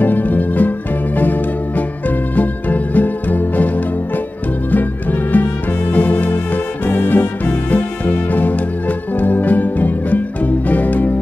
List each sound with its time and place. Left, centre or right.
0.0 s music: left